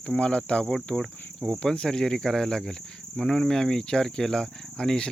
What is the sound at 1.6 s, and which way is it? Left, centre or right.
Cricket, centre.